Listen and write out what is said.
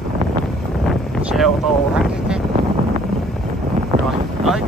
Xe ô tô thắng cái. Rồi tới.